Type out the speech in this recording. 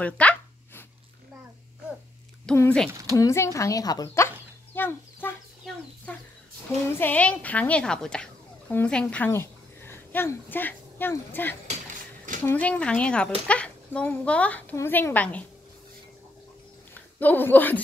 볼까? 동생 방에 가볼까? 영차, 영차. 동생 방에 가보자. 동생 방에. 영차, 영차. 동생 방에 가볼까? 너무 무거워? 동생 방에. 너무 무거워.